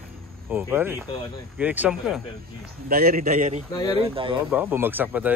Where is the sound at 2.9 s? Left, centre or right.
Right.